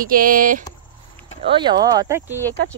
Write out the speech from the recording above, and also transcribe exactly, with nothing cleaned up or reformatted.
Cái ôi dồi, ta kia có.